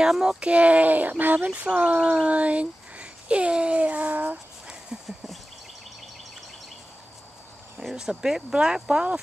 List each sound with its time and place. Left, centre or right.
0.0 s speech: centre; by 1.5 s right
1.5 s speech: right
7.9 s speech: centre